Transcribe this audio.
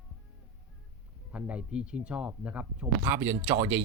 ท่านใดที่ชื่นชอบนะครับ ชมภาพยนตร์จอให